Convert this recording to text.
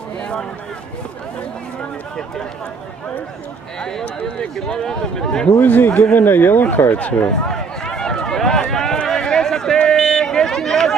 Who is he giving a yellow card to?